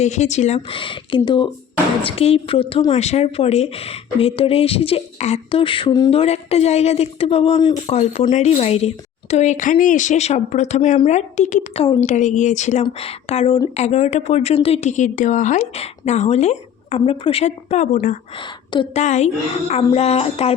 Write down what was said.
দেখেছিলাম, কিন্তু আজকেই প্রথম আসার পরে ভেতরে এসে যে এত সুন্দর একটা জায়গা দেখতে পাবো আমি কল্পনারই বাইরে। তো এখানে এসে সব প্রথমে আমরা টিকিট কাউন্টারে গিয়েছিলাম, কারণ 11টা পর্যন্তই টিকিট দেওয়া হয়, না হলে আমরা প্রসাদ পাবো না। তো তাই আমরা তার।